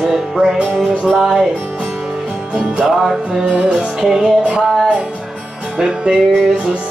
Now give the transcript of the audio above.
It brings light, and darkness can't hide that there's a